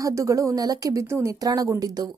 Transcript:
ಹದ್ದುಗಳು ನೆಲಕ್ಕೆ ಬಿದ್ದು ನಿತ್ರಾಣಗೊಂಡಿದ್ದವು.